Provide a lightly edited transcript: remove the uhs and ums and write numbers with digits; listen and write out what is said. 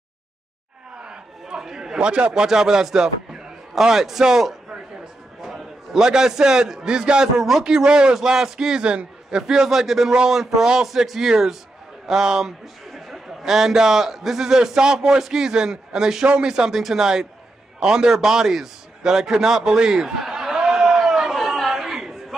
Watch out for that stuff. All right, so like I said, these guys were rookie rollers last season. It feels like they've been rolling for all 6 years. And this is their sophomore season, and they showed me something tonight on their bodies that I could not believe.